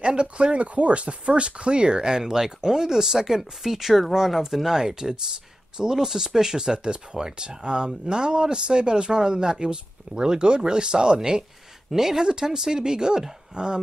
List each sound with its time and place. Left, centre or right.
0.0 s speech: right
0.6 s speech: right
11.9 s speech: centre